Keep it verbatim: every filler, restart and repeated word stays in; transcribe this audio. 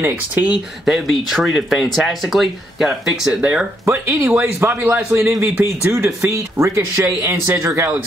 N X T. They would be treated fantastically. Gotta fix it there. But anyways, Bobby Lashley and M V P do defeat Ricochet and Cedric Alexander.